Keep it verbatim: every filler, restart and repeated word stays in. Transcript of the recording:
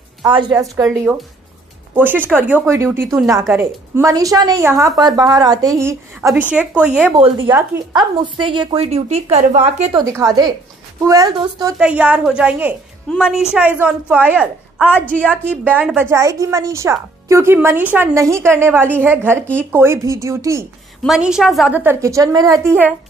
आज रेस्ट कर लियो, कोशिश करियो कोई ड्यूटी तू ना करे। मनीषा ने यहाँ पर बाहर आते ही अभिषेक को ये बोल दिया कि अब मुझसे ये कोई ड्यूटी करवा के तो दिखा दे। वेल दोस्तों, तैयार हो जाइए, मनीषा is on fire. आज जिया की बैंड बजाएगी मनीषा, क्योंकि मनीषा नहीं करने वाली है घर की कोई भी ड्यूटी। मनीषा ज्यादातर किचन में रहती है।